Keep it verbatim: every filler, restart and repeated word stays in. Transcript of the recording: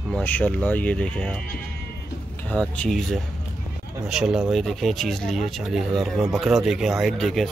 माशाल्लाह। ये देखें आप क्या चीज़ है माशाल्लाह भाई। देखें चीज़ ली है चालीस हज़ार रुपये में। बकरा देखें, हाइट देखें।